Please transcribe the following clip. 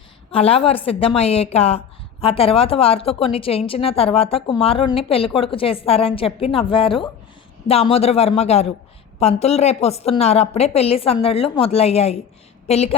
అలా వారు సిద్ధమయ్యాక ఆ తర్వాత వారితో కొన్ని చేయించిన తర్వాత కుమారుణ్ణి పెళ్ళికొడుకు చేస్తారని చెప్పి నవ్వారు దామోదర వర్మ గారు. పంతులు రేపు వస్తున్నారు. అప్పుడే పెళ్లి సందడులు మొదలయ్యాయి. పెళ్లి.